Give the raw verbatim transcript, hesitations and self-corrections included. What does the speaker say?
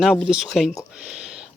Небо буде сухенько.